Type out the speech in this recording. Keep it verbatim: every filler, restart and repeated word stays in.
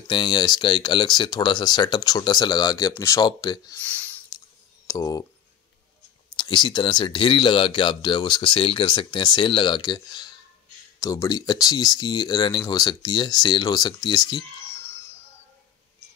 हैं या इसका एक अलग से थोड़ा सा सेटअप छोटा सा लगा के अपनी शॉप पे, तो इसी तरह से ढेरी लगा के आप जो है वो उसको सेल कर सकते हैं। सेल लगा के तो बड़ी अच्छी इसकी रनिंग हो सकती है, सेल हो सकती है इसकी।